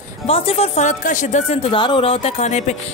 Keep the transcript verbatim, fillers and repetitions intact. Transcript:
वासिफ और फरहत का शिद्दत से इंतज़ार हो रहा होता है खाने पे।